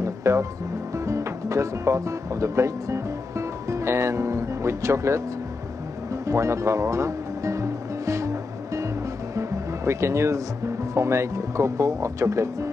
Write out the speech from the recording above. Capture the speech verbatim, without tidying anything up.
A part, just a part of the plate, and with chocolate, why not Valrhona? We can use for make a cocoa of chocolate.